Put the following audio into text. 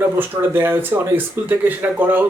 প্রশ্নটা দেওয়া হয়েছে, অনেক স্কুল থেকে সেটা করা।